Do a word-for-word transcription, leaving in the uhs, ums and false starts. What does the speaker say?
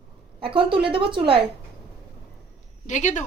এখন তুলে দেবো চুলায়, ঢেকে দেবো।